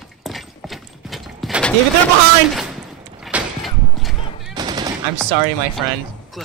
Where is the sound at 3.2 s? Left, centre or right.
Centre.